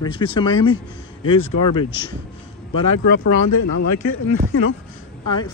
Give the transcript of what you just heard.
Raic's Pizza in Miami is garbage, but I grew up around it and I like it, and you know, I